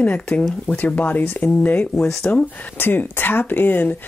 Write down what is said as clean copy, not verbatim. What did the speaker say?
Connecting with your body's innate wisdom to tap in.